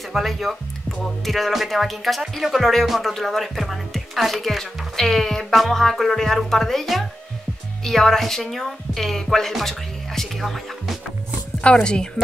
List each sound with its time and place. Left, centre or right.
0.1 s speech: centre
11.6 s speech: centre